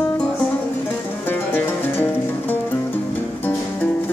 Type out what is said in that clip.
(no speech)